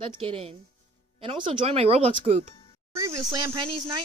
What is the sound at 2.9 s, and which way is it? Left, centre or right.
Speech, centre.